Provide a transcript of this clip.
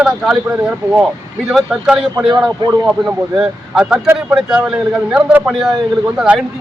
நாங்கள் காலி பணி நிரப்புவோம், மீதி வந்து தற்காலிக பணியாக நாங்கள் போடுவோம் அப்படின்னும் போது அது தற்காலிக பணி தேவையில்லை எங்களுக்கு. அது நிரந்தர பணியாக எங்களுக்கு வந்து அது 500.